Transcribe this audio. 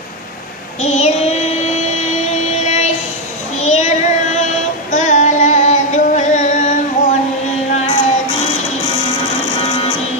Inna syirka la dzulmun.